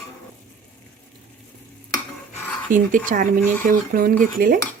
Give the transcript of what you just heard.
3 ते 4 मिनिट हे उकळून घेतलेले.